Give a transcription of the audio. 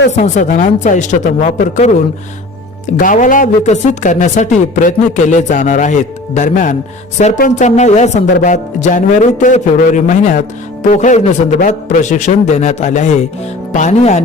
संसाधनांचा इष्टतम वापर करून गावाला विकसित करण्यासाठी प्रयत्न केले जाणार आहेत. दरम्यान सरपंचांना या संदर्भात जानेवारी ते फेब्रुवारी महिन्यात पोखरा योजनेसंदर्भात प्रशिक्षण देण्यात आले आहे. पाणी आणि